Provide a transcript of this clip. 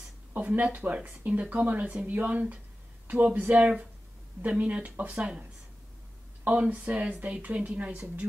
Of networks in the Commonwealth and beyond to observe the minute of silence on Thursday, 29th of June.